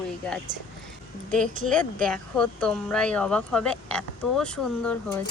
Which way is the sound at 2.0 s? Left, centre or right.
Centre.